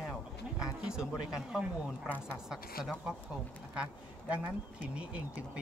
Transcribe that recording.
ว ที่ศูนย์บริการข้อมูลปราสาทสะเดาะก๊อกธมนะคะ ดังนั้นถิ่นนี้เองจึงเป็น